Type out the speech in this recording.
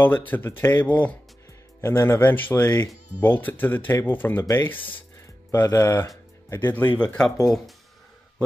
Weld it to the table and then eventually bolt it to the table from the base. But I did leave a couple